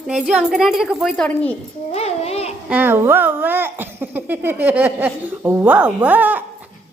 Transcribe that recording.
നെജു അങ്കനാടിയിലൊക്കെ പോയി തുടങ്ങി. ആ, ഉവ്വ ഉവ്വ ഉവ്വ ഉവ്വ.